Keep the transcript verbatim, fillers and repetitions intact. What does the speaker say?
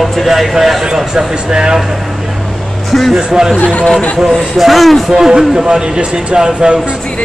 Today, pay at the box office now. Just one or two more before we start. Forward, come on, you're just in time, folks.